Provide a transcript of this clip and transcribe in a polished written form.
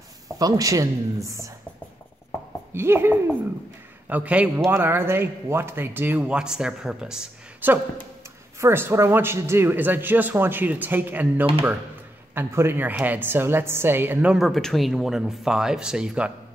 Functions. Yoo-hoo! Okay, what are they? What do they do? What's their purpose? So, first, what I want you to do is I just want you to take a number and put it in your head. So let's say a number between 1 and 5. So you've got